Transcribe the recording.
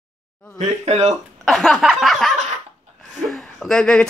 Hey, hello. Ok.